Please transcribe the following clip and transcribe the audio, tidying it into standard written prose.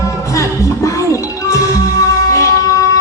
พี่ใบ เนี่ย